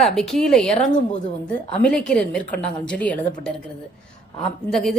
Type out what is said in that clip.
அப்படி கீழே இறங்கும் போது வந்து அமலேக்கியர் மேற்கொண்டாங்கன்னு சொல்லி எழுதப்பட்டிருக்கிறது. இந்த இது.